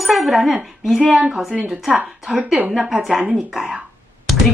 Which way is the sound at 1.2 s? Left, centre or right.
Right.